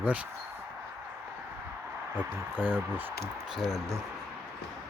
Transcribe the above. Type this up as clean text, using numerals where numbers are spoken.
Var. Bakın Kaya Bozkurt herhalde.